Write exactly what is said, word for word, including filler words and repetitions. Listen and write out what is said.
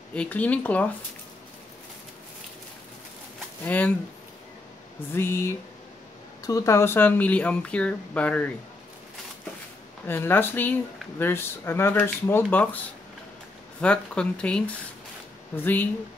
A cleaning cloth, and the two thousand milliampere battery. And lastly, there's another small box that contains the